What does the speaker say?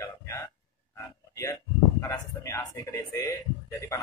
Dalamnya. Nah, kemudian karena sistemnya AC ke DC, jadi panas.